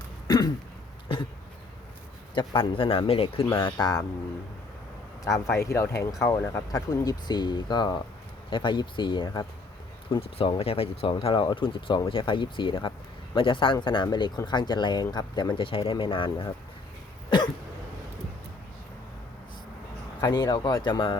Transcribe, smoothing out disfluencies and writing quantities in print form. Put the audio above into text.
จะปั่นสนามแม่เหล็กขึ้นมาตามไฟที่เราแทงเข้านะครับ ถ้าทุ่น24ก็ใช้ไฟ24นะครับ ทุ่น12ก็ใช้ไฟ12ถ้าเราเอาทุ่น12ไปใช้ไฟ24นะครับ มันจะสร้างสนามแม่เหล็กค่อนข้างจะแรงครับ แต่มันจะใช้ได้ไม่นานนะครับ คราวนี้เราก็จะมา